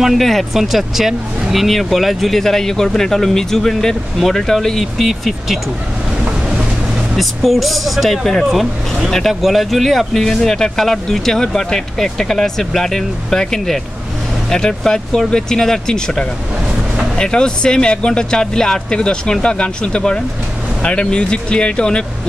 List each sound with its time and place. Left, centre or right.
0.0 s speech: centre
7.2 s speech: centre